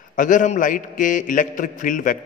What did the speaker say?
अगर हम लाइट के electric field vector